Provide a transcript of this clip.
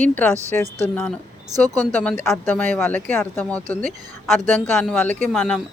నేను ట్రస్ట్ చేస్తున్నాను. సో కొంతమంది అర్థమయ్యే వాళ్ళకి అర్థమవుతుంది, అర్థం కాని వాళ్ళకి మనం.